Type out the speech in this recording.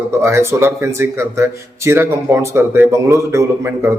करतो आहे, solar fencing करतोय, चिरा कंपाऊंड करतोय, बंगलोज डेव्हलपमेंट करतोय.